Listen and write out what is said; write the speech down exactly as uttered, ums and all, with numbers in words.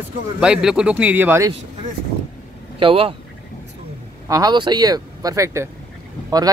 भाई बिल्कुल रुक नहीं रही है बारिश। क्या हुआ? हाँ हाँ वो सही है, परफेक्ट है। और।